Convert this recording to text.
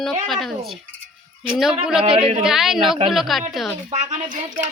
নখ কাটা হয়েছে, এই নখগুলো কেটে দিতে হয়, নখগুলো কাটতে হবে। বাগানে।